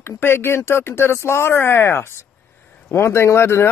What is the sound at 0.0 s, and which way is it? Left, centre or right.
A man's voice, left.